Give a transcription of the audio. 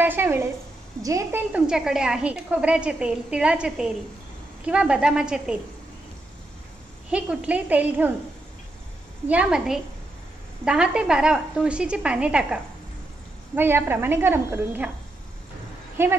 अशा वेळेस जे तेल तुमच्याकडे आहे, खोबऱ्याचे तेल, तिळाचे तेल किंवा बदामाचे तेल, हे कुठलेही तेल घेऊन यामध्ये 10 ते 12 तुळशीची पाने टाका व याप्रमाणे गरम करून घ्या. हे.